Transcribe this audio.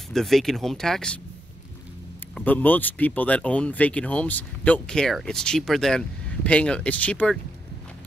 The vacant home tax. But most people that own vacant homes don't care. It's cheaper than paying. It's cheaper.